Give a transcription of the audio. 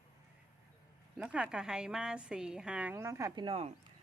เนาะค่ะก็ให้มาสี่หางเนาะค่ะพี่น้อง